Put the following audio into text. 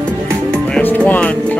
Last one.